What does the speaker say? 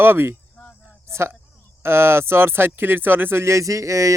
ভাবি চর সাইদখালির চরে চলে আইছি। এই।